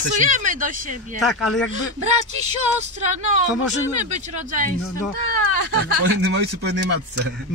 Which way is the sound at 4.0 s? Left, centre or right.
Right.